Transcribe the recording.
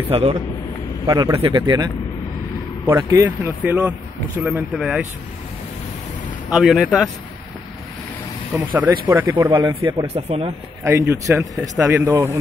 Para el precio que tiene. Por aquí en el cielo posiblemente veáis avionetas. Como sabréis, por aquí por Valencia, por esta zona, ahí en Llutxent está habiendo un